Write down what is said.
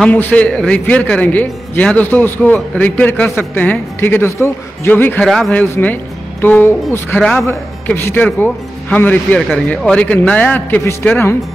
हम उसे रिपेयर करेंगे। जी हाँ दोस्तों, उसको रिपेयर कर सकते हैं। ठीक है दोस्तों, जो भी ख़राब है उसमें, तो उस ख़राब कैपेसिटर को हम रिपेयर करेंगे और एक नया कैपेसिटर हम